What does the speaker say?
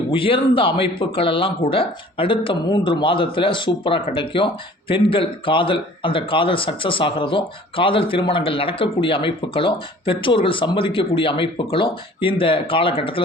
உயர்ந்த அமைப்புகளெல்லாம் கூட அடுத்த 3 மாதத்தில் சூப்பராக கிடைக்கும். பெண்கள் காதல், அந்த காதல் சக்ஸஸ் ஆகிறதும், காதல் திருமணங்கள் நடக்கக்கூடிய அமைப்புகளும், பெற்றோர்கள் சம்மதிக்கக்கூடிய அமைப்புகளும் இந்த காலகட்டத்தில்.